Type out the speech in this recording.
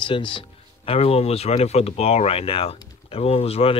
Since everyone was running for the ball right now. Everyone was running.